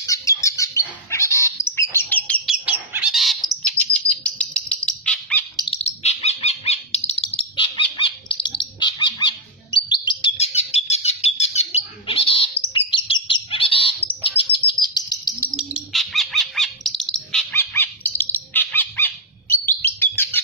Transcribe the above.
(no speech)